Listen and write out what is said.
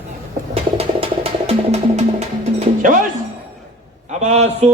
शाबास. आबा.